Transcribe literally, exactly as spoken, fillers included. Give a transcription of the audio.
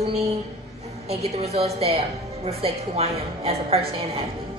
Me and get the results that reflect who I am as a person and athlete.